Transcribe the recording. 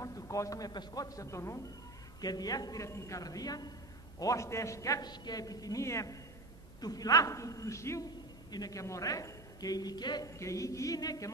Του κόσμου επεσκότησε τον νου και διέφθειρε την καρδία, ώστε σκέψη και επιθυμία του φιλάθλου πλουσίου είναι και μωρέ και ηλικέ και υγιεινέ και.